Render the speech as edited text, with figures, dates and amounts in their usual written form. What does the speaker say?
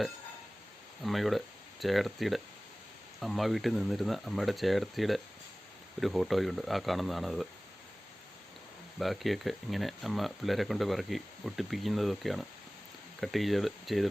അമ്മയുടെ ചേട്ടത്തിയുടെ, അമ്മ വീട്ടിൽ നിന്നിരുന്ന അമ്മയുടെ ചേട്ടത്തിയുടെ ഒരു ഫോട്ടോയുണ്ട്. ആ കാണുന്നതാണത്. ബാക്കിയൊക്കെ ഇങ്ങനെ അമ്മ പിള്ളേരെ കൊണ്ട് പെറുക്കി ഒട്ടിപ്പിക്കുന്നതൊക്കെയാണ്, കട്ട് ചെയ്ത്.